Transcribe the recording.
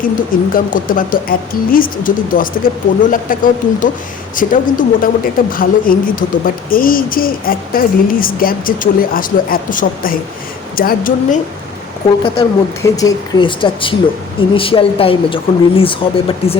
কিন্তু ইনকাম করতে পারতো। অ্যাটলিস্ট যদি 10 থেকে 15 লাখ টাকাও তুলতো, সেটাও কিন্তু মোটামুটি একটা ভালো ইঙ্গিত হতো। বাট এই যে একটা রিলিজ গ্যাপ যে চলে আসলো এত সপ্তাহে, যার জন্যে কলকাতার মধ্যে যে ক্রেজটা ছিল ইনিশিয়াল টাইমে যখন রিলিজ হবে বা টিজার।